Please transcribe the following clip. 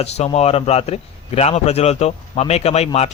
సోమవారం రాత్రి గ్రామ ప్రజలతో మమేకమై.